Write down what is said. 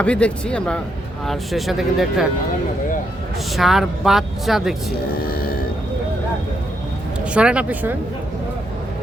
গাভী দেখছি আমরা, আর সে সাথে কিন্তু একটা ষাঁড় বাচ্চা দেখছি। সরেন আপনি, সরেন।